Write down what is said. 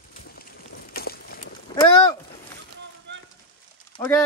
Yeah. Okay.